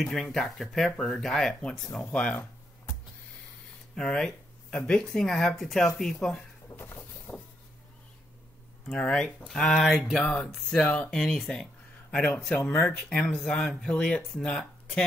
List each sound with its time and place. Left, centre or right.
0.0 s speech: centre
3.9 s speech: centre
6.8 s vehicle: left
8.8 s speech: centre
10.8 s speech: centre